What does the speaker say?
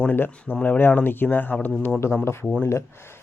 നമ്മളെവിടെയാണോ നിൽക്കുന്നത് അവിടെ നിന്നുകൊണ്ട് നമ്മുടെ ഫോണിൽ.